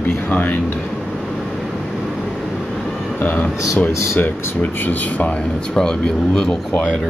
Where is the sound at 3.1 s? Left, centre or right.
Left.